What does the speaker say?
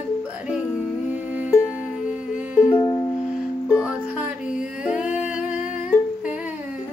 পারি পথ হারিয়ে।